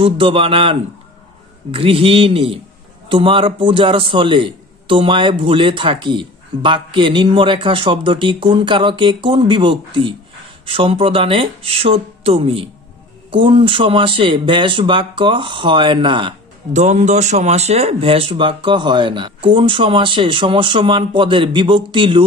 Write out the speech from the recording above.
শুদ্ধ বানান গৃহিণী। তোমার পূজার ছলে তোমায় ভুলে থাকি বাক্যে নিম্নরেখা শব্দটি কোন কারকে কোন বিভক্তি? সম্প্রদানে সপ্তমী। কোন সমাসে ব্যাস বাক্য হয় না? দ্বন্দ্ব সমাসে ব্যাস বাক্য হয় না। কোন সমাসে সমসমান পদের বিভক্তি লোপ?